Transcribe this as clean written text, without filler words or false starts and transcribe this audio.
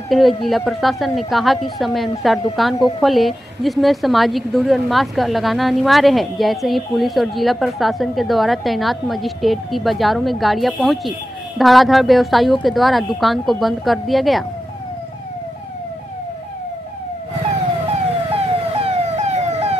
हुए जिला प्रशासन ने कहा कि समय अनुसार दुकान को खोले, जिसमें सामाजिक दूरी और मास्क लगाना अनिवार्य है। जैसे ही पुलिस और जिला प्रशासन के द्वारा तैनात मजिस्ट्रेट की बाजारों में गाड़ियां पहुंची, धड़ाधड़ व्यवसायियों के द्वारा दुकान को बंद कर दिया गया।